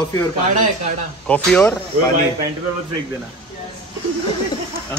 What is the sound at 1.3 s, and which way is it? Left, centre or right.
Speech, centre.